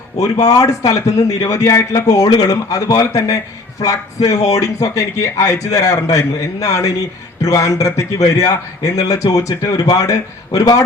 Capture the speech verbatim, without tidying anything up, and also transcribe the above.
ഒരുപാട് സ്ഥലത്തുനിന്ന് നിരവധിയായിട്ടുള്ള കോളുകളും അതുപോലെ തന്നെ ഫ്ലക്സ്, ഹോർഡിങ്സ് ഒക്കെ എനിക്ക് അയച്ചു തരാറുണ്ടായിരുന്നു. എന്നാണ് ഇനി ട്രിവാൻഡ്രത്തേക്ക് വരിക എന്നുള്ള ചോദിച്ചിട്ട് ഒരുപാട് ഒരുപാട്.